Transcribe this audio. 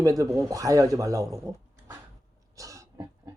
애들 보고 과외하지 말라고 그러고.